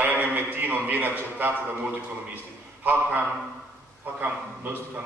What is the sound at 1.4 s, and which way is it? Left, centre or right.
Speech, right.